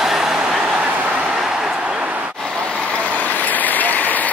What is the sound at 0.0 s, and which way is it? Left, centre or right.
Train, centre.